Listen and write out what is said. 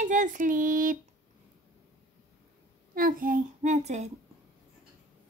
Asleep. Okay, that's it.